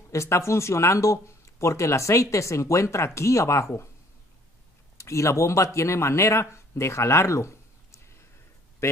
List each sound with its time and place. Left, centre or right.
0.1 s speech: left
4.9 s speech: left
8.8 s a sound: left